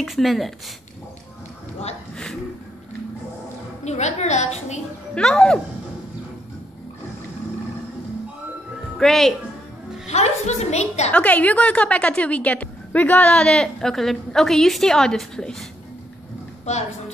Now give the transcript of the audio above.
6 minutes. What? New record, actually. No! Great. How are you supposed to make that? Okay, we're going to come back until we get there. We got on it. Okay, you stay on this place. Why?